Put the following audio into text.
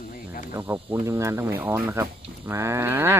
ต้องขอบคุณทีมงานทั้งแม่ออนนะครับ มา